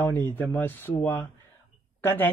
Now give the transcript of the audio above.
你怎么说。刚才。